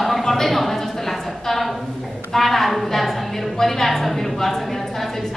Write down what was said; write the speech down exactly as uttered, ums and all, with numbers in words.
पर्दैन होला जस्तो लाग्छ, तर बाधाहरू हुँदा छन्। मेरो परिवार छ, मेरो घर छ, मेरो छोराछोरी छ।